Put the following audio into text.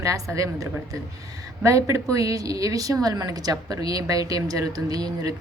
రాస్తే అదే ముద్ర పడుతుంది. భయపడిపోయి ఏ విషయం వాళ్ళు మనకి చెప్పరు. ఏ బయట ఏం జరుగుతుంది, ఏం జరుగుతుంది.